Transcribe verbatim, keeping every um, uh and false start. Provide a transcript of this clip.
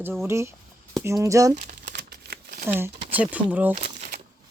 우리 융전, 네, 제품으로.